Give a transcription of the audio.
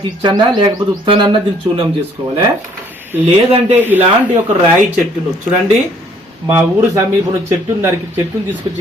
ఇచ్చన్నా లేకపోతే ఉత్తనన్నా దీన్ని చూర్ణం చేసుకోవాలి. లేదంటే ఇలాంటి ఒక రాయి చెట్టును చూడండి, మా ఊరు సమీపంలో చెట్టును నరికి చెట్టును తీసుకొచ్చి.